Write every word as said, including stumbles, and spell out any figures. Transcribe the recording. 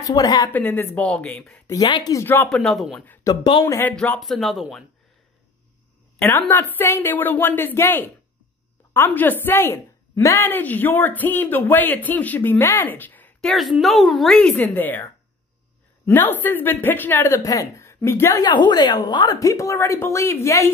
What happened in this ball game. The Yankees drop another one. The bonehead drops another one. And I'm not saying they would have won this game. I'm just saying, manage your team the way a team should be managed. There's no reason there. Nelson's been pitching out of the pen. Miguel Yajure, a lot of people already believe, yeah, he's